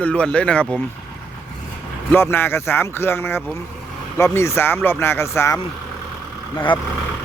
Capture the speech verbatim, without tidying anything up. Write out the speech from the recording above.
ล้วนๆเลยนะครับผม รอบหน้าก็สามเครื่องนะครับผม รอบนี้สามรอบหน้าก็สามนะครับ